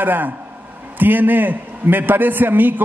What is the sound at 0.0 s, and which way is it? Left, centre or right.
A man's voice, right.